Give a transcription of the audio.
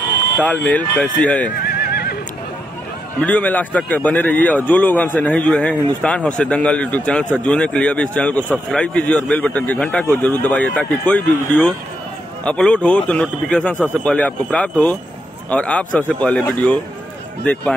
तालमेल कैसी है। वीडियो में लास्ट तक बने रहिए और जो लोग हमसे नहीं जुड़े हैं हिंदुस्तान हॉर्स दंगल यूट्यूब चैनल से जुड़ने के लिए अभी इस चैनल को सब्सक्राइब कीजिए और बेल बटन के घंटा को जरूर दबाइए ताकि कोई भी वीडियो अपलोड हो तो नोटिफिकेशन सबसे पहले आपको प्राप्त हो और आप सबसे पहले वीडियो देख पाएँ।